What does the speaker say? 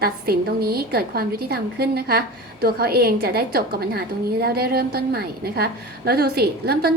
ตัดสินตรงนี้เกิดความยุติธรรมขึ้นนะคะ ตัวเขาเองจะได้จบกับปัญหาตรงนี้แล้วได้เริ่มต้นใหม่นะคะ แล้วดูสิเริ่มต้น